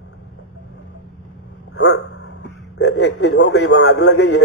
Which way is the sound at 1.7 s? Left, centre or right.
Left.